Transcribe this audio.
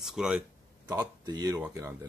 作られたって言えるわけなんで。